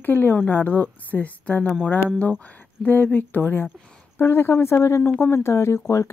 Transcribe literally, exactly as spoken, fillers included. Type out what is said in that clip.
Que Leonardo se está enamorando de Victoria. Pero déjame saber en un comentario cuál.